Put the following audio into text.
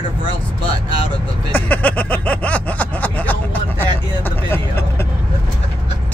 Of Ralph's butt out of the video. We don't want that in the video.